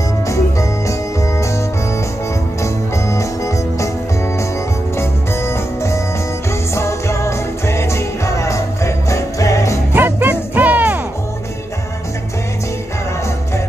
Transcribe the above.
윤석열 퇴진하라 퇴퇴퇴. 퇴퇴퇴. 오늘 당장 퇴진하라.